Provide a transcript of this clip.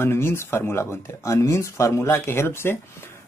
अनविन्स formula बनते हैं। अनविन्स formula के हेल्प से।